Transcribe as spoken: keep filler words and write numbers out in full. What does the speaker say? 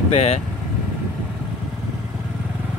सकते हैं।